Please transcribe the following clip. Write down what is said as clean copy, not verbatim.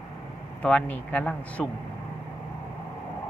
ตอนนี้กำลังซุ่ม